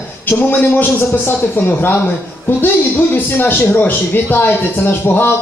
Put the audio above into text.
Чому ми не можемо записати фонограми? Куди йдуть усі наші гроші? Вітайте, це наш бухгалтер.